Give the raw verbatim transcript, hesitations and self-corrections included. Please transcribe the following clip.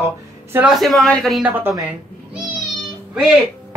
Sila kasi mga kanina pa to, men. Wait!